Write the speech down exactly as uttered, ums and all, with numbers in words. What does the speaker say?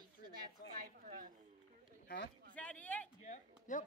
So that's five for us. Huh? Is that it? Yep.